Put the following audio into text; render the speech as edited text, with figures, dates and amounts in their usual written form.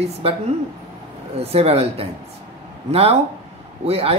This button several times. Now I